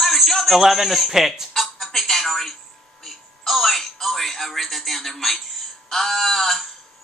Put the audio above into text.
11 was picked. Oh, I picked that already. Wait. Oh, wait. I read that down. Never mind.